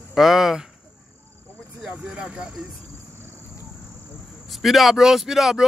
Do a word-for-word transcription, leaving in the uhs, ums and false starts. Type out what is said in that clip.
Uh, Wɔn ti afei na aka eight cedis. Speed up, bro. Speed up, bro.